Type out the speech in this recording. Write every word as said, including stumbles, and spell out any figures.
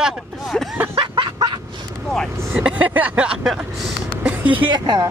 Oh, nice. Nice. Yeah.